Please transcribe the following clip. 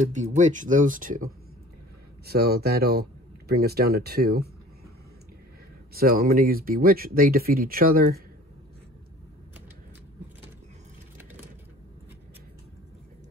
Bewitch those two. So that'll bring us down to 2. So I'm going to use Bewitch. They defeat each other.